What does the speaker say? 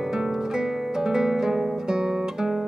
(no speech)